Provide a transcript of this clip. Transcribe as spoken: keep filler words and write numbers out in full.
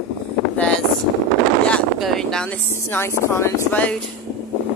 There's, yeah, going down this nice Commons Road.